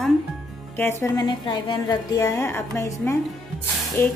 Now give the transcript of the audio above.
Gas पर मैंने fry pan रख दिया है। अब मैं इसमें एक